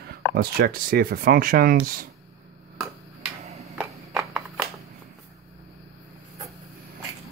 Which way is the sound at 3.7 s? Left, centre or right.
Centre.